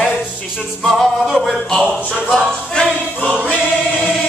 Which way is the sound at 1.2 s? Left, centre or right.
Centre.